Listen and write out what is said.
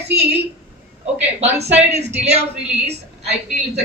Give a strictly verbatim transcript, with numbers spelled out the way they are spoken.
Feel okay, one side is delay of release. I feel it's.